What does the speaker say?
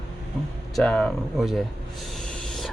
짠, 어제.